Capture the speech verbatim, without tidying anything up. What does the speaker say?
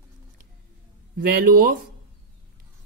Value of.